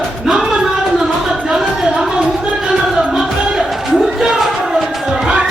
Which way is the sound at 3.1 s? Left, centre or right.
Centre.